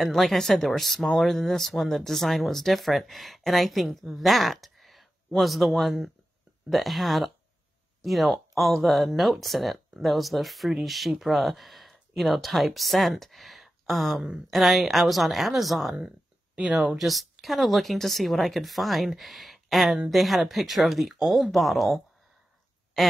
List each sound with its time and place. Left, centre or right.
0.0 s speech: centre
16.1 s a sound: right
17.0 s speech: centre